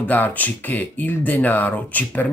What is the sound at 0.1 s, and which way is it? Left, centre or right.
Speech, left.